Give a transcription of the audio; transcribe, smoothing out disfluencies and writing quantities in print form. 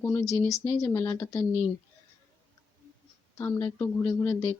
কোনো জিনিস নেই যে মেলাটাতে নেই। তো আমরা একটু ঘুরে ঘুরে।